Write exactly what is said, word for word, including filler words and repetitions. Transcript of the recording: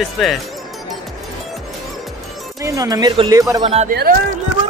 इस पे नहीं, इन्होंने मेरे को लेबर बना दिया। अरे लेबर।